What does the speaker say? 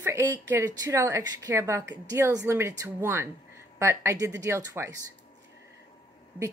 For 8, get a $2 extra care buck. Deal is limited to 1, but I did the deal twice.